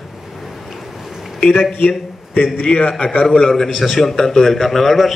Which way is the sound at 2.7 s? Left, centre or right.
Left.